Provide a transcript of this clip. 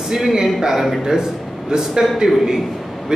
Receiving end parameters respectively.